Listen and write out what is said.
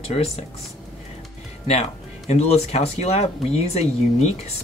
Characteristics. Now, in the Liscouski lab, we use a unique